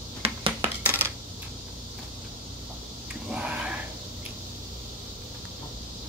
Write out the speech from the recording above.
와.